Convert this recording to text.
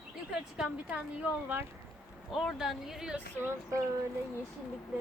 Yukarı çıkan bir tane yol var. Oradan yürüyorsun böyle yeşillikleri.